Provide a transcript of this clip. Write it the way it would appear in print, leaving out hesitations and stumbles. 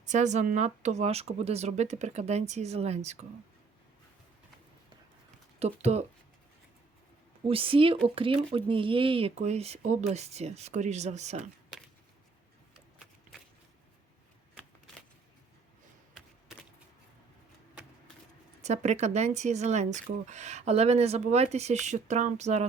Це занадто важко буде зробити при каденції Зеленського. Тобто усі, окрім однієї якоїсь області, скоріш за все. Це при каденції Зеленського. Але ви не забувайтеся, що Трамп зараз.